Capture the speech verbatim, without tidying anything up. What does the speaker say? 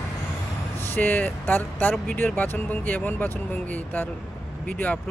সে তার তার ভিডিওর বাচনভঙ্গি এমন বাচনভঙ্গি, তার ভিডিও আপলোড।